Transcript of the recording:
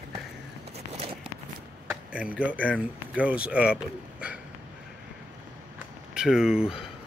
And goes up to